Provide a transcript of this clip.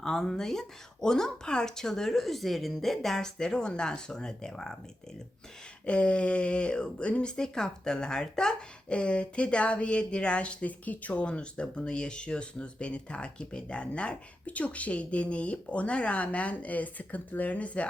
Anlayın. Onun parçaları üzerinde derslere ondan sonra devam edelim. Önümüzdeki haftalarda tedaviye dirençli, ki çoğunuz da bunu yaşıyorsunuz beni takip edenler, birçok şey deneyip ona rağmen sıkıntılarınız ve